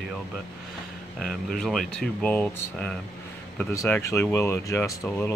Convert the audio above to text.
Deal, but there's only two bolts, but this actually will adjust a little.